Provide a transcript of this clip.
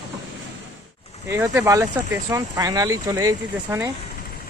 এই হচ্ছে Baleshwar station, finally চলে এসেছি স্টেশনে।